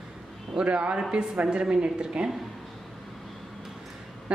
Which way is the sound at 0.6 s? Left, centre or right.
Right.